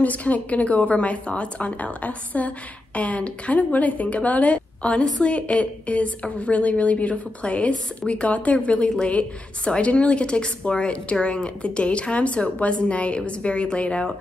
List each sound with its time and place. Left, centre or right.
0.0 s a woman's voice: left
8.6 s a woman's voice: centre